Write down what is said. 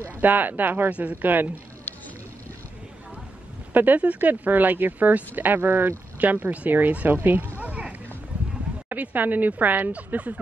That horse is good. But this is good for like your first ever jumper series, Sophie. Gabby's found a new friend. This is